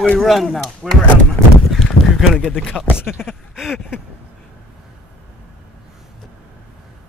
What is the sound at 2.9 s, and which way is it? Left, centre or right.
Speech, left.